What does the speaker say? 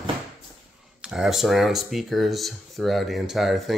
I have surround speakers throughout the entire thing.